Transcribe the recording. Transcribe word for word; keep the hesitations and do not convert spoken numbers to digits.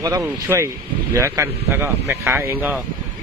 ก็ต้องช่วยเหลือกัน แล้วก็แม่ค้าเองก็